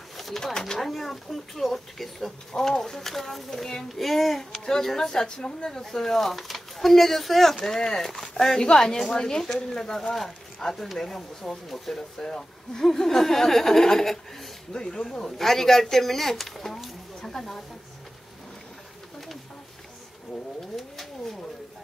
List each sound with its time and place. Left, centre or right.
0.2 s speech: centre
0.7 s speech: centre
7.6 s speech: centre
12.2 s speech: centre
14.7 s speech: centre
20.6 s a sound: centre